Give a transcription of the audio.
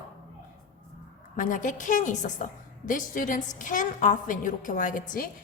만약에 can이 있었어. These students can often 이렇게 와야겠지.